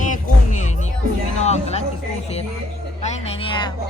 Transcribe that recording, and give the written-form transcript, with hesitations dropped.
นี่กุ้งนี่ นี่กุ้งพี่น้อง กำลังกินกุ้งเสร็จ ไปยังไงเนี่ย